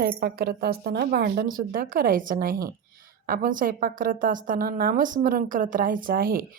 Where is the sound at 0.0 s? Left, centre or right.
Right.